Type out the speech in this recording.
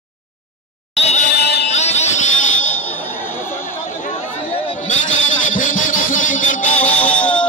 मैं जब अपने फिल्मों का शूटिंग करता हूँ।